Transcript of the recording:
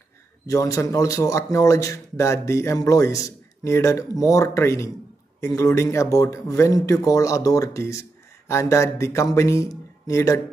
Johnson also acknowledged that the employees needed more training, including about when to call authorities, and that the company needed